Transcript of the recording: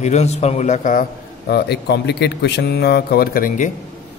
Heron's formula का एक complicate question cover करेंगे।